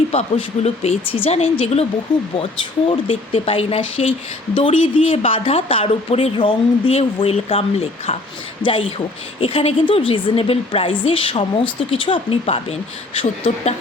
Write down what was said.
পাপোশগুলো পেয়েছি জানেন, যেগুলো বহু বছর দেখতে পাই না, সেই দড়ি দিয়ে বাঁধা, তার উপরে রং দিয়ে welcome লেখা। যাই হোক, এখানে কিন্তু রিজনেবল প্রাইসে সমস্ত কিছু আপনি পাবেন। 70 টাকা।